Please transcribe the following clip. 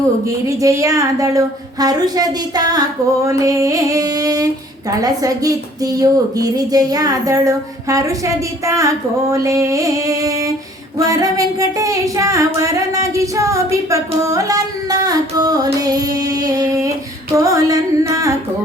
ಗಿರಿಜೆಯಾದಳು ಹರುಷದಿತ ಕೋಲೆ. ಕಳಸಗಿತ್ತಿಯು ಗಿರಿಜೆಯಾದಳು ಹರುಷದಿತ ಕೋಲೆ. ವರ ವೆಂಕಟೇಶ ವರನಾಗಿ ಶೋಭಿಪ ಕೋಲನ್ನ ಕೋಲೆ, ಕೋಲನ್ನ.